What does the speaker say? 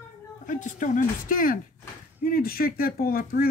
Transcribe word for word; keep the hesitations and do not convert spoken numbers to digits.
I just don't understand. You need to shake that bowl up really.